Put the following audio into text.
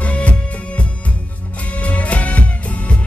(no speech)